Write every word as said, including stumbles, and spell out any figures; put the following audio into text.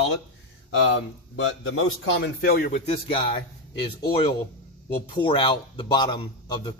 It. Um, but the most common failure with this guy is oil will pour out the bottom of the